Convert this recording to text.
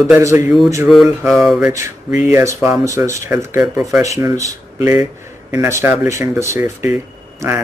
So there is a huge role which we as pharmacists, healthcare professionals play in establishing the safety and